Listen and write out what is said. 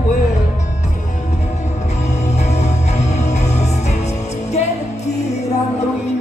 Well. Stitch it together, kid. I know you.